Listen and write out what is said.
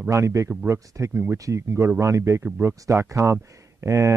Ronnie Baker Brooks, Take Me With You. You can go to ronniebakerbrooks.com. And